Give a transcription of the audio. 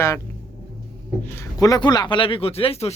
খুলে খুব লাফালাফি করছে, জানিস তো।